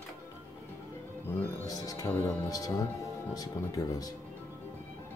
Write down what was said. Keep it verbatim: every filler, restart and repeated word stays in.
Right, at least it's carried on this time. What's it gonna give us?